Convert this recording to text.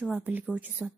Ва билгүүчү зот.